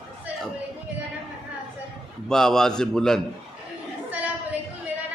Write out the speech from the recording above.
बाआवाज़ बुलंद। अस्सलाम वालेकुम, मेरा।